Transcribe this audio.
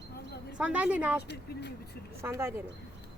Sandalyeni al. Bilmiyor bir türlü. Sandalyeni al.